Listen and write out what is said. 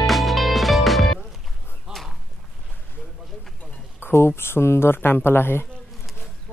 खूप सुंदर टेम्पल आहे.